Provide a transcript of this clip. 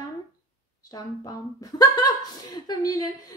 Stammbaum, Familien.